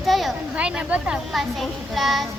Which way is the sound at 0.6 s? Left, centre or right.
Centre.